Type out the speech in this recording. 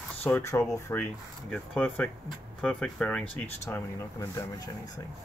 So trouble-free. You get perfect, perfect bearings each time, and you're not going to damage anything.